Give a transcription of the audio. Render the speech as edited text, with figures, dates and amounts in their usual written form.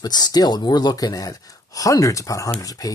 But still, we're looking at hundreds upon hundreds of pages.